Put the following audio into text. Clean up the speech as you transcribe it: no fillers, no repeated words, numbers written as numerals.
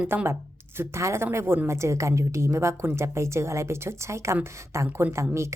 ต้องแบบสุดท้ายแล้วต้องได้วนมาเจอกันอยู่ดี ไม่ว่าคุณจะไปเจออะไรไปชดใช้กรรมต่างคนต่างมี